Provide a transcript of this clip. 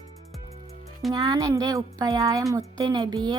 ഞാൻ എന്റെ ഉപ്പയായ മുത്ത് നബിയെ.